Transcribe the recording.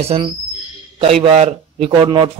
कई बार record not.